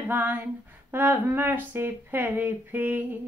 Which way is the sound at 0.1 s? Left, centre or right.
Right.